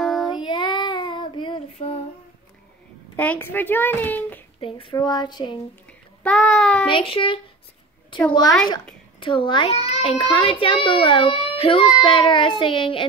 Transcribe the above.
Yeah, beautiful. Thanks for joining. Thanks for watching. Bye. Make sure to like and comment down below who's better at singing. And